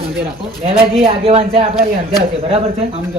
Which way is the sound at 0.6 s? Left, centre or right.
Right.